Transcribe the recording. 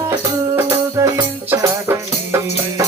ఉదయించాడని.